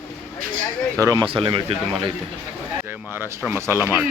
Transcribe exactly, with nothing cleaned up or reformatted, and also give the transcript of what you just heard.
सर्व मसाले मिळतील तुम्हाला इथे. जय महाराष्ट्र मसाला मार्ट.